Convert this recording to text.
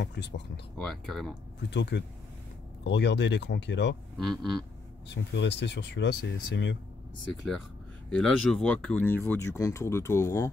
En plus par contre. Ouais, carrément. Plutôt que regarder l'écran qui est là. Si on peut rester sur celui-là, c'est mieux. C'est clair. Et là, je vois qu'au niveau du contour de toit ouvrant,